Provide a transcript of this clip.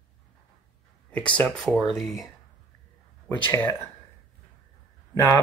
Except for the witch hat knob.